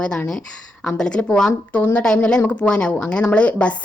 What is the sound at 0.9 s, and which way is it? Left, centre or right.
Speech, centre.